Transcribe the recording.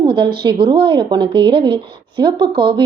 முதல் ஸ்ரீ குருவாயூரப்பனுக்கு இரவில் சிவப்பு.